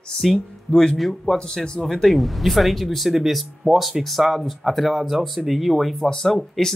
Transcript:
Sim, 2.491. Diferente dos CDBs pós-fixados, atrelados ao CDI ou à inflação, esse